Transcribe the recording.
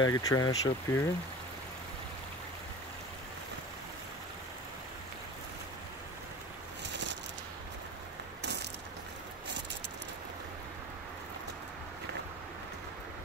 Bag of trash up here.